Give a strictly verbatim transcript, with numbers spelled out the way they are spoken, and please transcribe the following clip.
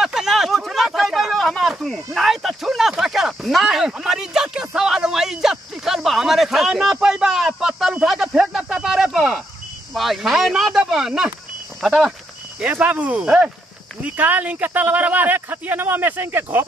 ना कुछ ना कहबे हमार तू। नहीं तो छू ना सके। नहीं। हमारी इज्जत के सवाल हुआ, इज्जत टिकल बा हमारे खा ना पैबा, पत्तल उठा के फेंक दे कपारे पर। भाई। खाए ना देबा ना, हटावा। ए बाबू, ए निकाल इनके तलवारवा रे खतियनवा में से इनके घोप।